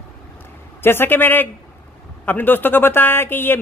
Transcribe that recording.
जैसा कि मैंने अपने दोस्तों को बताया कि ये